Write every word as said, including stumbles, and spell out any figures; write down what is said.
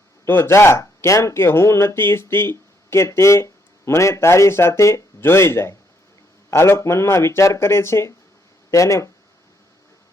તો જા, કેમ કે હું નથી ઈચ્છતી કે તે મને તારી સાથે જોઈ જાય. આલોક મનમાં વિચાર કરે છે. તેને.